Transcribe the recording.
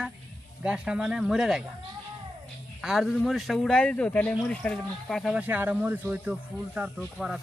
গাছটা মানে মরে যায়। আর যদি মরিচটা উড়াই দিত তাহলে মরিচটার পাশাপাশি আরো মরিচ হইতো, ফুল ছাড়তো, করা।